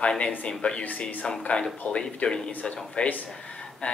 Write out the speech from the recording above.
Find anything, but you see some kind of polyp during insertion phase.